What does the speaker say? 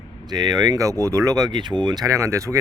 이제 여행 가고 놀러 가기 좋은 차량 한 대 소개.